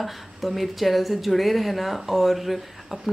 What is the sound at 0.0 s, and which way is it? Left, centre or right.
Speech, centre.